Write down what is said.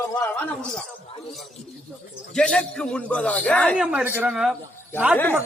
வேணாம் விடுங்க. எனக்கு முன்பதாக ராணி அம்மா இருக்கிறாங்க. நாட்டு.